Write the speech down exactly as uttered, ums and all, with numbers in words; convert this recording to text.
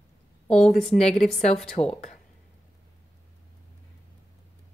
All this negative self-talk.